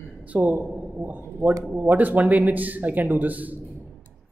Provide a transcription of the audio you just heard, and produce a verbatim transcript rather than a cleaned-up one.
So what, what is one way in which I can do this?